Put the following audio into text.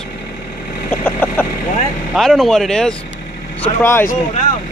What? I don't know what it is. Surprise me.